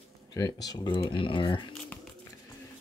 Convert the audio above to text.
Okay, this will go in our